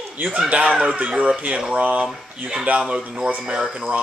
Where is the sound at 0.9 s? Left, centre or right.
Right.